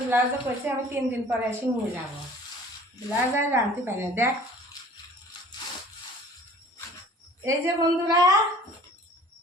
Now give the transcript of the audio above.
ব্লাউজও করছি, আমি 3 দিন পরে এসে নিয়ে যাব। ব্লাউজ আর আনতে পারি না। দেখ, এই যে বন্ধুরা।